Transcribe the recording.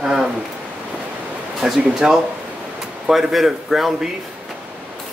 As you can tell, quite a bit of ground beef.